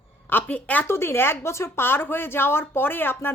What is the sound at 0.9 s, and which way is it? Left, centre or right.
A woman's voice, left.